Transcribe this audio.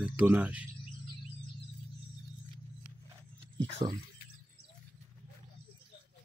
Tonnage. Ixon.